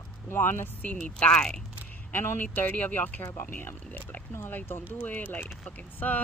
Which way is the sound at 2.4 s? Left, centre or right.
Left.